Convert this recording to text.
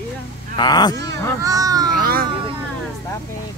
Ah.